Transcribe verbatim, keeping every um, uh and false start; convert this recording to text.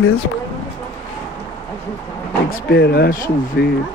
Mesmo. Tem que esperar chover.